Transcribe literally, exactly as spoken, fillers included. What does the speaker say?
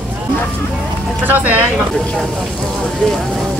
いらっしゃいませ。今。